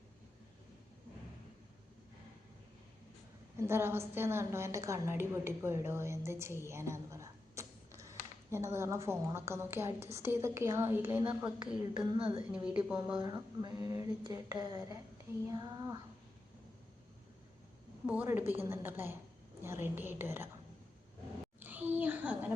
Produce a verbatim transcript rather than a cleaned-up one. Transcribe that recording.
എന്തൊരവസ്ഥയെന്ന് കണ്ടോ, എന്റെ കണ്ണാടി പൊട്ടിപ്പോയിടോ, എന്ത് ചെയ്യാനാന്ന് പറ. ഞാനത് കാരണം ഫോണൊക്കെ നോക്കി അഡ്ജസ്റ്റ് ചെയ്തൊക്കെയാണ് ഐലൈനറൊക്കെ ഇടുന്നത്. ഇനി വീട്ടിൽ പോകുമ്പോൾ വേണം മേടിച്ചിട്ട് വരാൻ. അയ്യാ, ബോറടിപ്പിക്കുന്നുണ്ടല്ലേ. ഞാൻ റെഡി ആയിട്ട് വരാം. അയ്യോ, അങ്ങനെ.